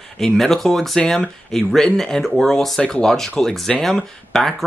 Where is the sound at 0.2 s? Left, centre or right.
Centre.